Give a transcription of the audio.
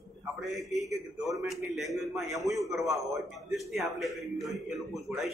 આપણે કહીએ કે ગવર્મેન્ટની લેંગ્વેજમાં એમઓયુ કરવા હોય, બિઝનેસની આપલે કરવી હોય, એ લોકો જોડાઈ.